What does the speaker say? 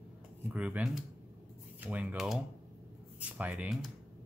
Gruben, Wingull, Fighting.